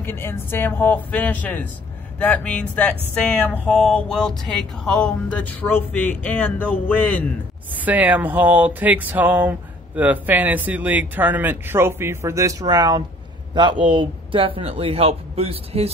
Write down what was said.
And Sam Hall finishes. That means that Sam Hall will take home the trophy and the win. Sam Hall takes home the Fantasy League Tournament trophy for this round. That will definitely help boost his